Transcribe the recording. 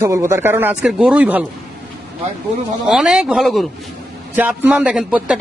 বলবো, তার কারণ আজকের গরুই ভালো, অনেক ভালো গরু, জাতমান দেখেন প্রত্যেকটা।